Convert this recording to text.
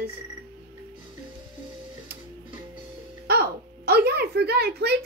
Oh yeah, I forgot I played.